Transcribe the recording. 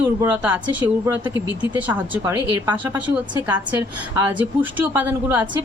উর্বরতা আছে সেই উর্বরতাকে বৃদ্ধিতে সাহায্য করে। এর পাশাপাশি হচ্ছে গাছের যে পুষ্টি উপাদানগুলো আছে।